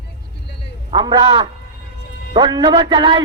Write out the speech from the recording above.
আমরা ধন্যবাদ জানাই।